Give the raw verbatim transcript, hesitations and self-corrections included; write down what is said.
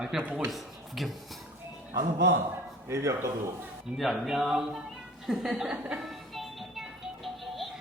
아니, 그냥 보고 있어. 구경. 안 와봐. 애비 아빠도. 인디 안녕.